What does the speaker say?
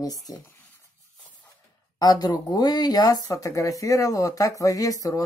А другую я сфотографировала вот так во весь рост.